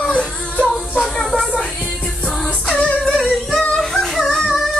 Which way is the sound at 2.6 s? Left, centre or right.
Centre.